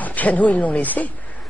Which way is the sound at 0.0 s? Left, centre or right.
Left.